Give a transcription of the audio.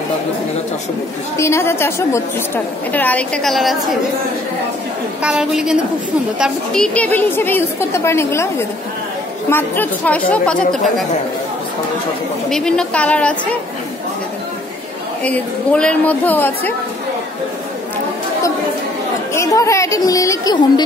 3432 টাকা। এটার আরেকটা কালার আছে, কালারগুলি কিন্তু খুব সুন্দর। তারপর টি টেবিল হিসেবে ইউজ করতে পারেন এগুলো, মাত্র 675 টাকা। বিভিন্ন কালার আছে, এই যে গোলের মধ্যেও আছে। তো এই ধরনের আইটেম নিলে কি হোম